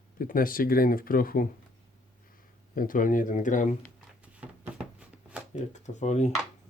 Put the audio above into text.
15 grainów prochu, ewentualnie 1 gram, jak kto woli.